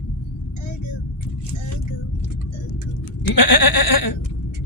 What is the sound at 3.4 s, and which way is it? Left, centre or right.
Goat, left.